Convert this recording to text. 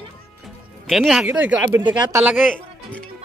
Kani hagid ay grabe ka talaga.